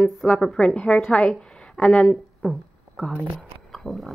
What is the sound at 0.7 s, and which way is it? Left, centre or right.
A woman's voice, centre.